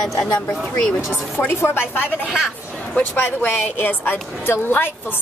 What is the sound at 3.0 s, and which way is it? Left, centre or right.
A woman's voice, left.